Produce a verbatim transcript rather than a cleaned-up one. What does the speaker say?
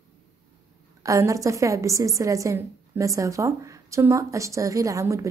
نرتفع بسلسلتين مسافة، ثم أشتغل عمود.